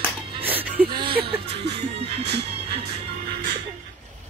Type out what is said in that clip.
Love to you.